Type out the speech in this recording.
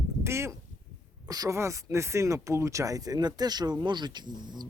Тим, що у вас не сильно виходить, і на те, що можуть.